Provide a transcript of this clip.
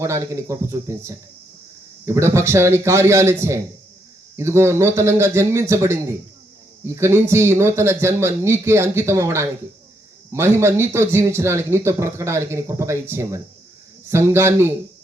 అవడానికి నీ కృప చూపించండి. ఇప్పుడు పక్షాన నీ కార్యాలు చేయండి. ఇదిగో నూతనంగా జన్మించబడింది. ఇక నుంచి ఈ నూతన జన్మ నీకే అంకితం అవ్వడానికి, మహిమ నీతో జీవించడానికి, నీతో బ్రతకడానికి నీ కృప దయచేయమని సంఘాన్ని.